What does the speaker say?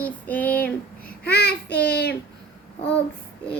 40 50 60.